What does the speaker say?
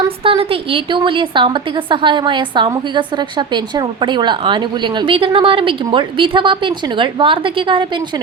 സംസ്ഥാനത്തെ ഏറ്റവും വലിയ സാമ്പത്തിക സഹായമായ സാമൂഹിക സുരക്ഷാ പെൻഷൻ ഉൾപ്പെടെയുള്ള ആനുകൂല്യങ്ങൾ വിതരണം ആരംഭിക്കുമ്പോൾ വിധവാ പെൻഷനുകൾ, വാർദ്ധക്യകാല പെൻഷനുകൾ.